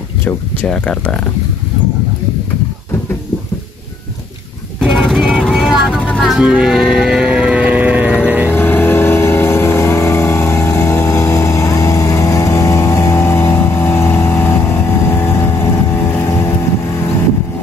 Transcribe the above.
Yogyakarta. Cie.